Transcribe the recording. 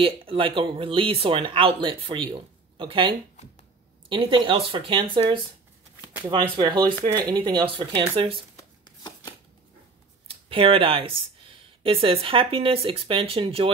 Like a release or an outlet for you. Okay? Anything else for Cancers? Divine Spirit, Holy Spirit, anything else for Cancers? Paradise. It says happiness, expansion, joy.